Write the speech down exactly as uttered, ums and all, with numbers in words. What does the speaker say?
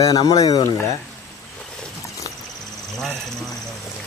நம்மளையும் இது பண்ணுங்களே.